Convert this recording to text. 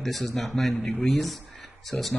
This is not 90 degrees, so it's not.